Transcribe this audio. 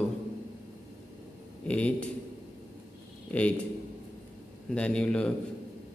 8 8, then you look.